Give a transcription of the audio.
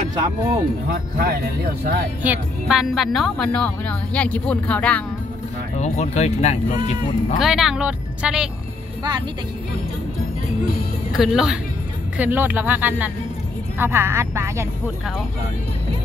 3 โมง ฮอดค่ายแล้วเลี้ยวซ้าย เห็ดปันบ้านนอกบ้านนอกพี่น้องย่านขี้ฝุ่นเขาดัง บางคนเคยนั่งรถกี่ฝุ่นเนาะ เคยนั่งรถชาเล็ก บ้านมีแต่ขี้ฝุ่น ขึ้นรถแล้วพากันนั่นเอาผาอัดปากยันขี้ฝุ่นเขา